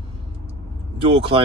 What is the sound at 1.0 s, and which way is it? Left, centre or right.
Speech, centre.